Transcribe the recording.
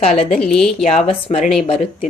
ಕಾಲದಲ್ಲಿ ಯಾವ ಸ್ಮರಣೆ ಬರುತ್ತಿದೆ.